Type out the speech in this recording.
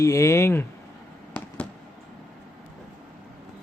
เอง